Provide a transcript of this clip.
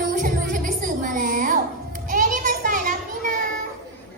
รู้ฉันรู้ฉันไปสืบมาแล้ว เอ๊ะนี่มันสายลับนี่นา